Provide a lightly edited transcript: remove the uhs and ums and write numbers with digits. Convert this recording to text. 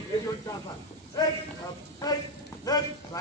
Left, right.